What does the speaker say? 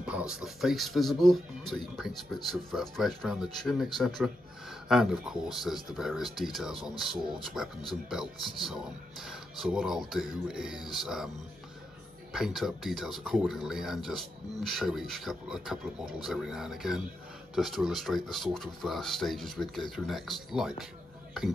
Parts of the face visible, so you can paint some bits of flesh around the chin, etc. And of course there's the various details on swords, weapons and belts and so on. So what I'll do is paint up details accordingly and just show each a couple of models every now and again, just to illustrate the sort of stages we'd go through next, like painting.